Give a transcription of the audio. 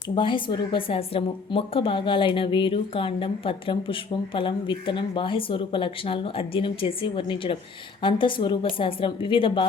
బాహ్య స్వరూప శాస్త్రము మొక్క భాగాలైన వేరు, కాండం, పత్రం, పుష్పం, ఫలం, విత్తనం బాహ్య స్వరూప లక్షణాలను అధ్యయనం చేసి వర్ణించడం. అంతఃస్వరూప శాస్త్రం వివిధ.